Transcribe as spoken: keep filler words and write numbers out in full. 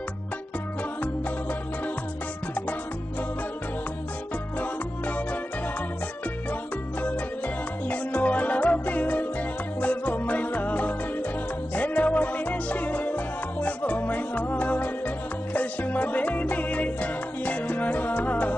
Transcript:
¿Cuándo volverás? ¿Cuándo volverás? ¿Cuándo volverás? ¿Cuándo volverás? You know I love you with all my love, and I will miss you with all my heart. 'Cause you my baby, you my heart.